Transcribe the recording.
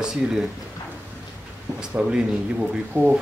Просили оставления его грехов.